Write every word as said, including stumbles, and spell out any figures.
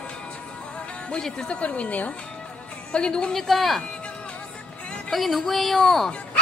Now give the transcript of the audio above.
무엇이 들썩거리고 있네요. 거기 누굽니까? 거기 누구예요?